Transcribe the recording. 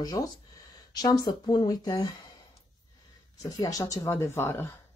Jos și am să pun, uite, să fie așa ceva de vară.